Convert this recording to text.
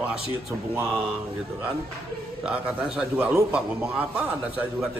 Wasit semua gitu kan. Saya katanya saya juga lupa ngomong apa, dan saya juga.